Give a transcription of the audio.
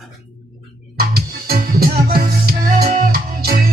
Have I found you?